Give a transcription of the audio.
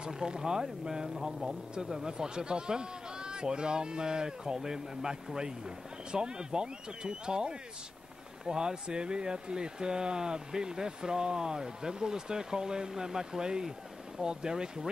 Som kom her, men han vant denne fartsetappen foran Colin McRae, som vant totalt. Og her ser vi et lite bilde fra den godeste Colin McRae og Derek.